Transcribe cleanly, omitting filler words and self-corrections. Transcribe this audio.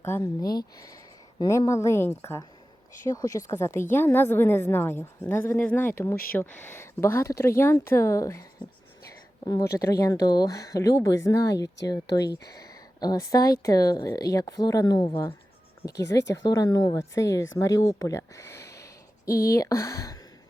Не маленька. Що я хочу сказати? Я назви не знаю. Назви не знаю, тому що багато троянд, може, трояндолюби знають той сайт, як Флора Нова, який зветься Флора Нова, це з Маріуполя. І